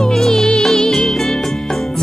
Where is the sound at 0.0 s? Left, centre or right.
Centre.